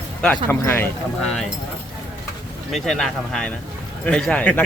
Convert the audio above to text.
ตลาดคำไฮ คำไฮ ไม่ใช่นาคำไฮนะ ไม่ใช่